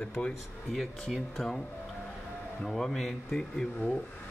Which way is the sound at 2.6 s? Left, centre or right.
Centre.